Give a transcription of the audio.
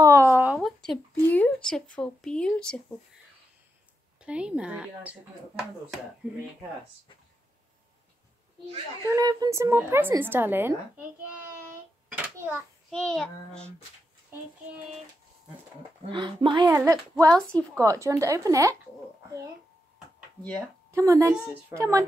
Oh, what a beautiful, beautiful playmat. Really nice looking little candle set for me and Cass. You want to open some more presents, darling? Okay. Maya, look what else you've got. Do you want to open it? Yeah. Yeah. Come on then. Come on.